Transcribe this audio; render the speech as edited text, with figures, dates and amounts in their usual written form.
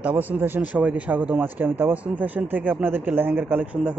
Tabassum fashion সবাইকে স্বাগতম। আজকে আমি তাবাসসুম ফ্যাশন থেকে আপনাদেরকে লেহেঙ্গার কালেকশন দেখাবো।